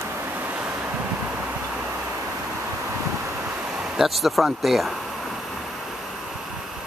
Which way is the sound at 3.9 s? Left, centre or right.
Centre.